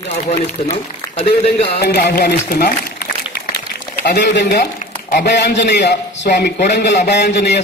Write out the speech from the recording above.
ఆహ్వానిస్తున్నాం. అదేవిధంగా ఆహ్వానిస్తున్నాం. అదేవిధంగా అభయాంజనేయ స్వామి, కొడంగల్ అభయాంజనేయ.